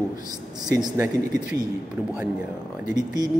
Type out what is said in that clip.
Since 1983 penubuhannya. JDT ni.